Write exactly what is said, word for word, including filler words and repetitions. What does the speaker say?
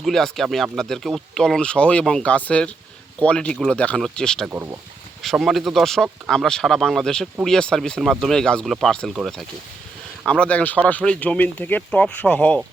গুলি আজকে আমি আপনাদেরকে উত্তোলন সহ এবং গাছের কোয়ালিটিগুলো দেখানোর চেষ্টা করব। সম্মানিত দর্শক, আমরা সারা বাংলাদেশে কুরিয়ার সার্ভিসের মাধ্যমে এই গাছগুলো পার্সেল করে থাকি। আমরা দেখেন সরাসরি জমিন থেকে টপ সহ।